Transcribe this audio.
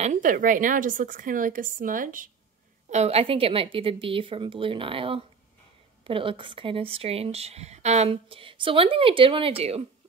But right now it just looks kind of like a smudge. Oh, I think it might be the B from Blue Nile, but it looks kind of strange. So one thing I did want to do